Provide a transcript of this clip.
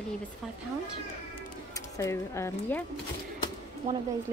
Believe it's £5. So yeah, one of those.